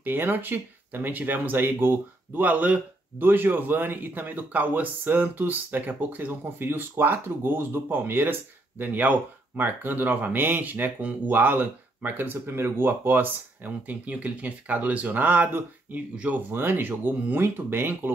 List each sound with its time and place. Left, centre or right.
0.0 s speech: right